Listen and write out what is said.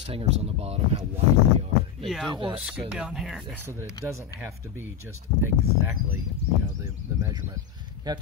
Hangers on the bottom, how wide they are. They do Yeah, we'll scoot down here. So that it doesn't have to be just exactly, you know, the measurement. You have